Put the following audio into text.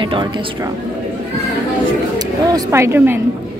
Orchestra. Oh, Spider-Man.